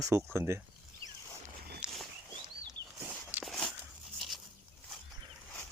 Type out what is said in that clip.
สุกซั่นเด้